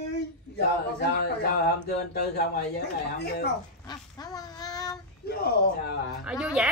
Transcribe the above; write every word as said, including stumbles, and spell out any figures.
Sao sao sao không kêu anh Tư không rồi chứ này không kêu. Sao à? À, vui vẻ.